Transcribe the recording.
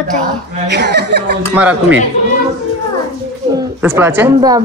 Mara, cum e? Îți place? Da.